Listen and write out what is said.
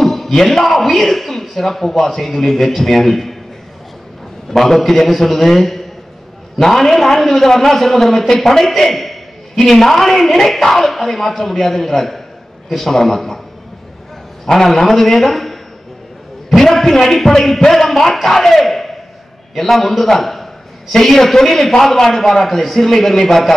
எல்லா உயிருக்கும் சிறப்புவா செய்துள்ளில் வேற்றுமையான. பகவத்கீதை என்ன சொல்லுது? நானே நான்கு வித வர்ணாசிரம தர்மத்தை படைத்தேன், இனி நானே நினைத்தாலும் அதை மாற்ற முடியாதுங்கிறார் கிருஷ்ண பரமாத்மா. ஆனால் நமது வேதம் பிறப்பின் அடிப்படையில் பேதம் பார்க்காதே, எல்லாம் ஒன்றுதான். செய்கிற தொழிலை பாகுபாடு பாராட்டுதே, சிறுமை பெருமை பார்க்காதே.